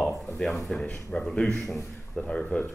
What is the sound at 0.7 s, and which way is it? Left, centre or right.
Speech, centre.